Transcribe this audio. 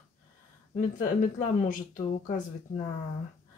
Метла может указывать на